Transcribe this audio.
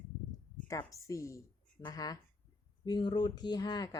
กับ 4 นะคะ วิ่งรูดที่ 5 กับ